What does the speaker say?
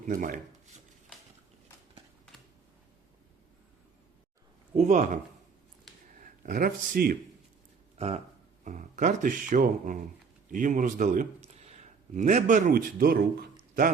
Немає. Увага! Гравці карти, що їм роздали, не беруть до рук та